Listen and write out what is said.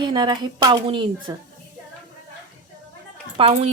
घेणार आहे 0.75 इंच. पाऊण.